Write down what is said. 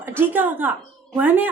အဓိကက 1နဲ့